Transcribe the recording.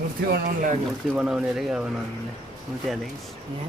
मूर्ति बनाउनु लाग्यो। मूर्ति बनाउने रे अब नवीनले मूर्ति हाले।